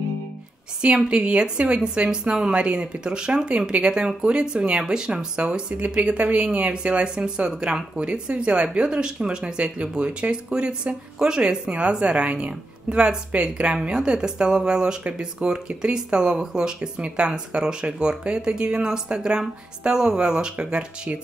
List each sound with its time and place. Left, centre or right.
0.8 s speech: centre